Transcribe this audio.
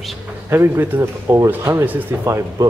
Having written over 165 books.